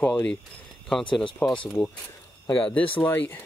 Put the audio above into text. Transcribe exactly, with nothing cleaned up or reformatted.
Quality content as possible. I got this light.